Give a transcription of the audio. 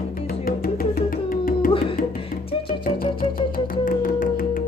ですよ。チュチュチュチュ。チュチュチュチュチュチュチュ。